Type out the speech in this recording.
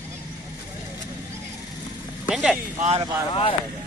එන්න. පාර පාර පාර.